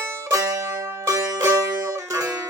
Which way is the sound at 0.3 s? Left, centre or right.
Right.